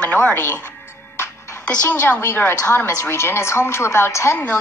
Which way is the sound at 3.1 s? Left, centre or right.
Left.